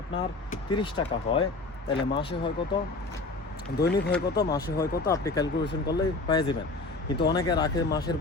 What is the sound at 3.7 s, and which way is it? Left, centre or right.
Speech, left.